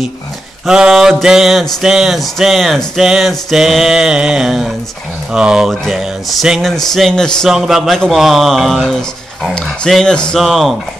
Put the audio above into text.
Oh, dance, dance, dance, dance, dance. Oh, dance. Sing and sing a song about Michael Mars. Sing a song.